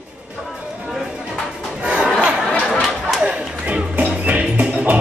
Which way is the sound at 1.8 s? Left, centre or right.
Right.